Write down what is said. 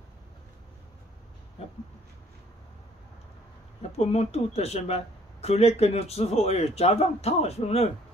Puab Moob tub tab sis mas khwv le kws nws txiv hu es Tsav Vaaj Thoj xyoo na.